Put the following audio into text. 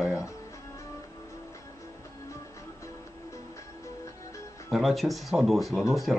aia. Era la 500 sau la 200? La 200 era.